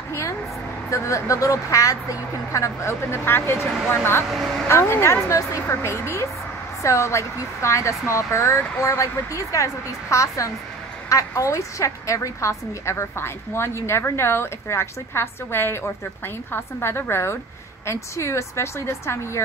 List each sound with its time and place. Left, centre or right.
0.1 s a woman's voice: left